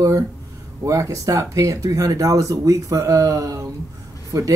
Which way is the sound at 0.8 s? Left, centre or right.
Right.